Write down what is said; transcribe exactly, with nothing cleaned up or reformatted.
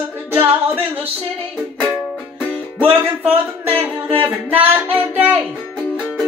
Job in the city, working for the man every night and day.